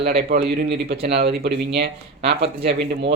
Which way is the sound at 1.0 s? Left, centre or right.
Right.